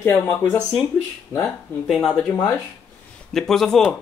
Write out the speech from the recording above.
Que é uma coisa simples, né? Não tem nada demais. Depois eu vou